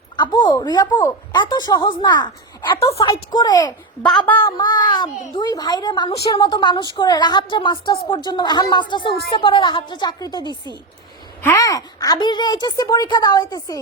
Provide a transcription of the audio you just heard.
আপু, রুহি আপু, এত সহজ না। এত ফাইট করে বাবা মা দুই ভাইরে মানুষের মতো মানুষ করে রাহাতরে মাস্টার্স পর্যন্ত, এখন মাস্টার্সে উঠছে পরে রাহাতরে চাকরিতে দিছি। হ্যাঁ, আবির রে এইচএসসি পরীক্ষা দেওয়াইতেছি।